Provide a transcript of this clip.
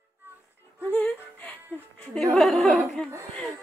Di Barog.